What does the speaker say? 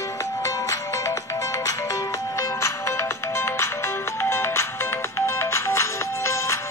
(no speech)